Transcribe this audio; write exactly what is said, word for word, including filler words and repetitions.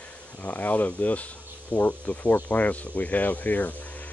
uh, out of this four, the four plants that we have here.